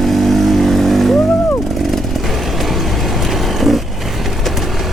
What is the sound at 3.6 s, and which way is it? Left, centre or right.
Vehicle, centre.